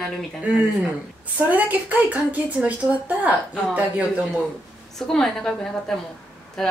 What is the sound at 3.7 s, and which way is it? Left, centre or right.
Speech, centre.